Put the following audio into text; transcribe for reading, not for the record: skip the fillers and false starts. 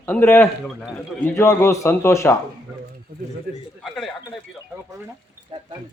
ಅಂದರೆ ನಿಜವಾಗೂ ಸಂತೋಷ.